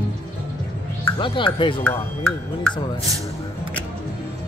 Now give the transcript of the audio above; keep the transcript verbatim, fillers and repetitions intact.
That guy pays a lot. We need, we need some of that guy right there.